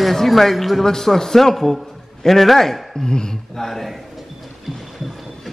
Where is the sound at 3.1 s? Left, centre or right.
Left.